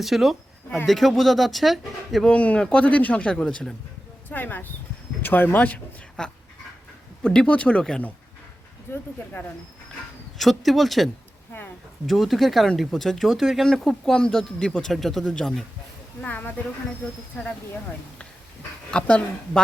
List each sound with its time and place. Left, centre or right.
0.0 s speech: centre
2.2 s speech: left
4.3 s speech: left
6.2 s speech: centre
10.3 s speech: centre
13.7 s speech: centre
16.2 s speech: left
18.9 s speech: centre